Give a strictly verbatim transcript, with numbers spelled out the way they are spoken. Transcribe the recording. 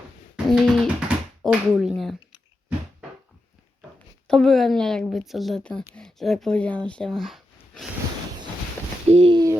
I ogólnie. To byłem ja jakby co, że, ten, że tak powiedziałem, siema. I